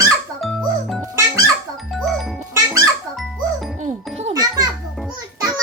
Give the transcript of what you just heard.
응, 사과 먹고.